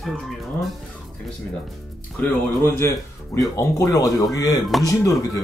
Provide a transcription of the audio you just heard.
세워주면 되겠습니다. 그래요. 요런 이제 우리 엉꼬리라고 하죠. 여기에 문신도 이렇게 되어.